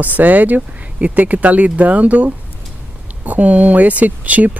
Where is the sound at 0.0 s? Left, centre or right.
Right.